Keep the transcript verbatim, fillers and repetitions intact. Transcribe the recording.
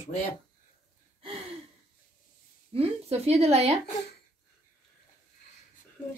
Mm? Să fie de la ea?